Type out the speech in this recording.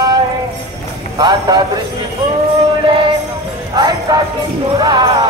आता दृष्टी पुढे ऐका.